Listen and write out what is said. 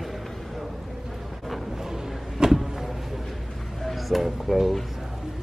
It's all closed.